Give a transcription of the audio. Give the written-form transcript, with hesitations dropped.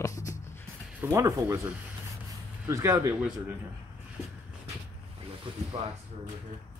The Wonderful Wizard. There's got to be a wizard in here. I got to put these boxes over here.